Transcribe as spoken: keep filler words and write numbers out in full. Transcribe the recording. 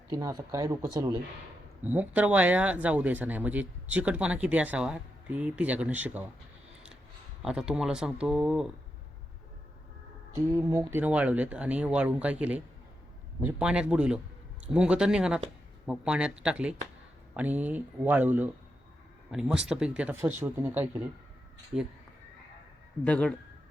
तिनं आता काय डोकं चालवलं आहे, मूग तर वाया जाऊ द्यायचा नाही, म्हणजे चिकटपणा किती असावा ती तिच्याकडनं शिकावा. आता तुम्हाला सांगतो, ती मूग तिनं वाळवलेत आणि वाळवून काय केले, म्हणजे पाण्यात बुडवलं, मुंगं तर निघानात, मग पाण्यात टाकले आणि वाळवलं आणि मस्तपैकी ते आता फरशीवर तिने काय केले, एक दगड.